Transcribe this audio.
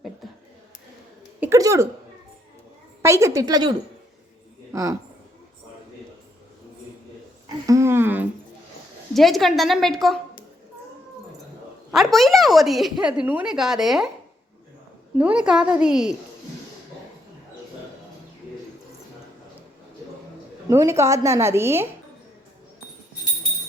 పెడతా. ఇక్కడ చూడు, పైకెత్తి ఇట్లా చూడు. జేజి కంటే దండం పెట్టుకో. ఆడ పోయినావు. అది అది నూనె కాదే, నూనె కాదు అది, నూనె కాదు నాన్న అది.